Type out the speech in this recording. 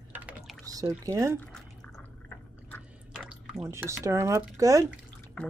Soak in. Once you stir them up good, we're